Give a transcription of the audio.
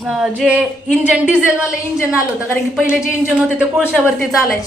जे engine, डिझेलवालं engine आलं होतं, कारण की पहिले जे इंजन होते ते कोळशावरती चालायचे.